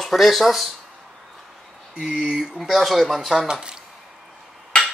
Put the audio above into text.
Fresas y un pedazo de manzana.